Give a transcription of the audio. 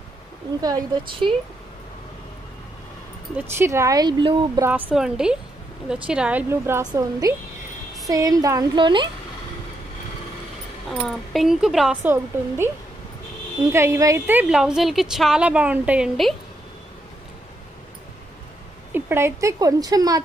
ఇంకా ఇది వచ్చి royal blue brasso అండి. ఇది వచ్చి royal blue brasso ఉంది. సేమ్ దాంట్లోనే పింక్ బ్రాసో ఒకటి ఉంది. ఇంకా ఇవైతే బ్లౌజులకి చాలా బాగుంటాయండి. ఇప్పుడైతే కొంచెం మాత్రమే.